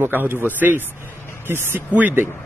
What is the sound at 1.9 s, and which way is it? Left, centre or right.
Speech, right.